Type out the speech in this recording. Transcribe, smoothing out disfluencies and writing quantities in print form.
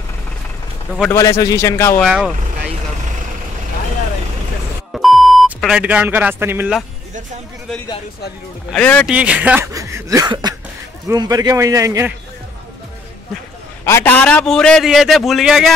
तो football association का वो है वो। परेड ग्राउंड का रास्ता नहीं मिल रहा। इधर से हम फिर उधर ही जा रहे हैं उस वाली रोड पे। अरे ठीक है, घूम पर के वहीं जाएंगे। 18 पूरे दिए थे, भूल गया क्या?